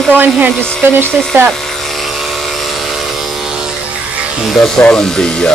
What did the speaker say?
Go in here and just finish this up. And that's all in the